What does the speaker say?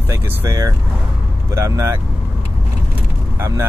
Think it's fair, but I'm not.